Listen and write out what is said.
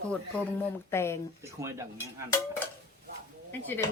โพดโพบังโมมักแตง จะควยดังยังอัน ยังสิได้